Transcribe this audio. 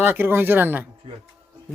কীরকম হয়েছে রান্না?